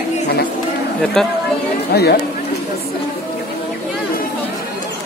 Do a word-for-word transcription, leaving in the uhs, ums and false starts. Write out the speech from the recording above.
Mana? Eta. Ah ya.